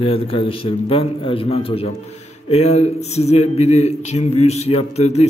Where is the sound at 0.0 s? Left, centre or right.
Left.